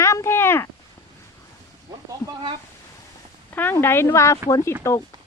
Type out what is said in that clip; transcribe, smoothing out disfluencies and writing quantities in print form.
ามแท้ ฝนตกบ่ครับ ทางใดว่าฝนสิตก